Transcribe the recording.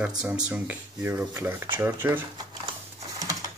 Samsung Europlug charger.